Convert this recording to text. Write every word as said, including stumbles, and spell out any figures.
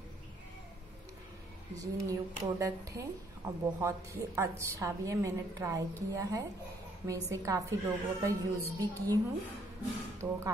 ये new product है और बहुत ही अच्छा भी है, मैंने ट्राई किया है, मैं इसे काफ़ी लोगों पर यूज़ भी की हूँ तो।